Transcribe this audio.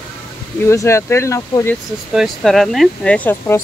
И уже отель находится с той стороны. Я сейчас просто